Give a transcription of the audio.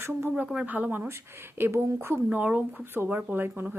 অসম্ভব রকমের ভালো মানুষ এবং খুব নরম, খুব সোবার, পোলাইট মনে।